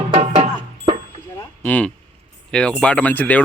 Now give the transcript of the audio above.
ఏదో ఒక పాట మంచి దేవుడు.